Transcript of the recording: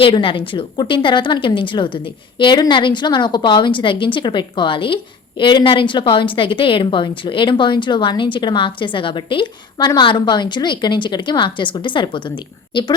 7.5 ఇంచులు కుట్టిన తర్వాత మనకి 8 ఇంచులు అవుతుంది. 7.5 ఇంచులు మనం ఒక పావు ఇంచు తగ్గించి ఇక్కడ పెట్టుకోవాలి. 7.5 ఇంచులో పావు ఇంచు తగ్గితే 7.25 ఇంచులు. 7.25 ఇంచులు 1 ఇంచ్ ఇక్కడ మార్క్ చేసా కాబట్టి మనం 6.25 ఇంచులు ఇక్కడ నుంచి ఇక్కడికి మార్క్ చేసుకుంటే సరిపోతుంది. ఇప్పుడు